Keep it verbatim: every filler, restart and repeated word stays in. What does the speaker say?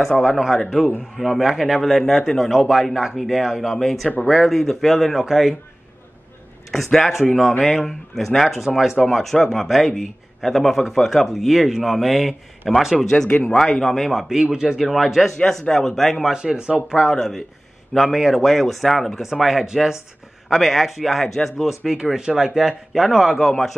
That's all I know how to do. You know what I mean? I can never let nothing or nobody knock me down. You know what I mean? Temporarily, the feeling, okay, it's natural, you know what I mean? It's natural. Somebody stole my truck, my baby. Had that motherfucker for a couple of years, you know what I mean? And my shit was just getting right, you know what I mean? My beat was just getting right. Just yesterday, I was banging my shit and so proud of it. You know what I mean? The way it was sounding, because somebody had just, I mean, actually, I had just blew a speaker and shit like that. Y'all know how I go with my truck.